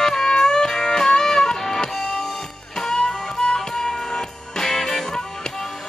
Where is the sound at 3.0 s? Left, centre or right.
Left.